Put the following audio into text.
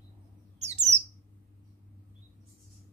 (no speech)